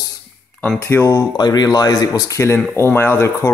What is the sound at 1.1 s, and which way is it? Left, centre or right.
Speech, left.